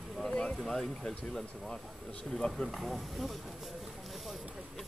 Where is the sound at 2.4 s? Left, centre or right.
Left.